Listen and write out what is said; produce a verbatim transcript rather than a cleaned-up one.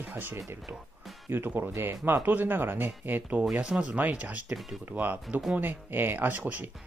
走れてるというところで、まあ当然ながらね、えっと、休まず毎日走ってるということは、どこもね、えー、足腰、